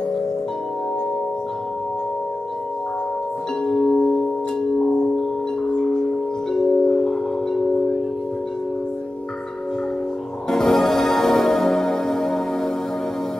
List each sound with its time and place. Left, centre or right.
3.6 s music: centre
3.9 s tubular bells: centre
5.8 s wind chime: centre
10.5 s music: centre